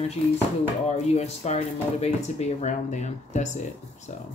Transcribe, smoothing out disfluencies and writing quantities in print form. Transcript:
Energies who are you inspired and motivated to be around them. That's it. So.